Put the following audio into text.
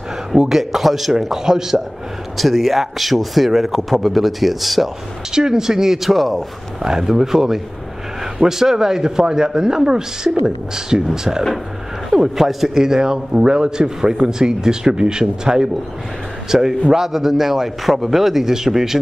We'll get closer and closer to the actual theoretical probability itself. Students in year 12, I have them before me, were surveyed to find out the number of siblings students have. And we've placed it in our relative frequency distribution table. So rather than now a probability distribution,